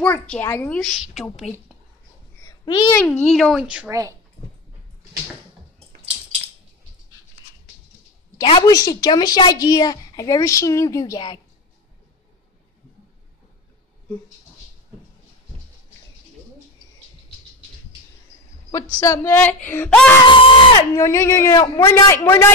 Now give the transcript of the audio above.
Work, Dad. Are you stupid? We need a needle and thread. That was the dumbest idea I've ever seen you do, Dad. What's up, man? Ah! No, no, no, no. We're not.